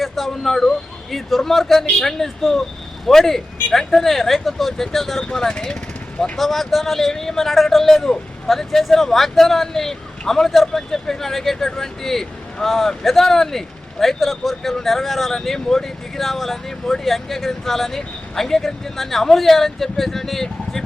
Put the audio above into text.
చేస్తా ఉన్నాడు. ఈ దుర్మార్గాన్ని ఖండిస్తూ మోడీ వెంటనే రైతులతో చర్చలు జరపాలని, కొత్త వాగ్దానాలు ఏమీ అని అడగటం లేదు. తను చేసిన వాగ్దానాన్ని అమలు జరపని చెప్పేసి అడిగేటటువంటి విధానాన్ని రైతుల కోరికలు నెరవేరాలని, మోడీ దిగి రావాలని, మోడీ అంగీకరించాలని, అంగీకరించిన దాన్ని అమలు చేయాలని చెప్పేసి.